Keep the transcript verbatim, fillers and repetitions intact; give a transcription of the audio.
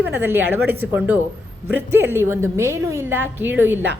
ಜೀವನದಲ್ಲಿ ಅಳವಡಿಸಿಕೊಂಡು ವೃತ್ತಿಯಲ್ಲಿ ಒಂದು ಮೇಲೂ ಇಲ್ಲ, ಕೀಳು ಇಲ್ಲ.